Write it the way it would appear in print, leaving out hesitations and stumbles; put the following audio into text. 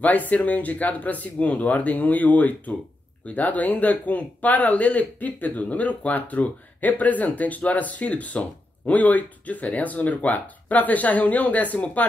Vai ser o meu indicado para segundo, ordem 1 e 8. Cuidado ainda com Paralelepípedo, número 4, representante do Aras Philipson. 1 e 8, diferença número 4. Para fechar a reunião, décimo par.